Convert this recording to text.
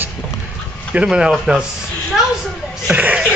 Get him in the house now. Smells.